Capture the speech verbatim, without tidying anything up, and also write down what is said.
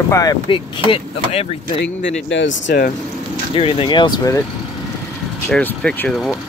Buy a big kit of everything than it does to do anything else with it. There's a picture of the